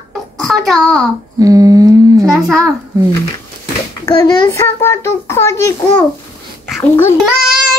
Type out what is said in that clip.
또 커져. 그래서 이거는 사과도 커지고 당근만.